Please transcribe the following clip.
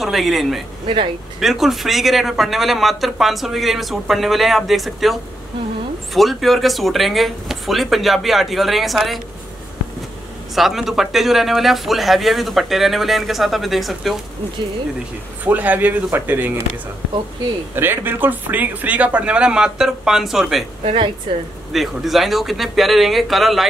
रुपए की रेंज में। राइट। बिल्कुल फ्री के रेट में पड़ने वाले, मात्र 500 रुपए की रेंज में सूट पड़ने वाले हैं। आप देख सकते हो फुल प्योर के सूट रहेंगे, फुली पंजाबी आर्टिकल रहेंगे सारे। साथ में दुपट्टे जो रहने वाले हैं full heavy heavy दुपट्टे रहने वाले हैं इनके साथ, आप देख सकते हो जी। ये देखिए full heavy heavy दुपट्टे रहेंगे इनके साथ। ओके। रेट बिल्कुल फ्री का पड़ने वाला है, मात्र 500 रुपए। Right sir. देखो डिजाइन देखो कितने प्यारे रहेंगे, कलर लाइट।